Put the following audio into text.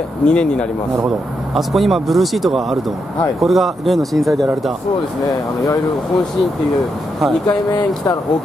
2年になります。なるほど。あそこに今ブルーシートがあると。はい。これが例の震災でやられた。そうですね。いわゆる本震っていう、2回目来たら大き